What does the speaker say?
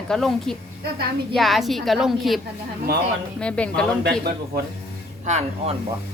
ก็ลงคลิป ยาอาชีก็ลงคลิป เมาส์มัน แม่เบนก็ลงคลิป เบิดบ่ฝนท่านอ่อนบ่